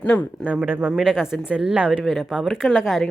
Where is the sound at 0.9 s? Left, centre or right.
Centre.